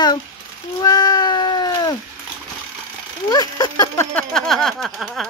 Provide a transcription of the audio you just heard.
Wow! Wow!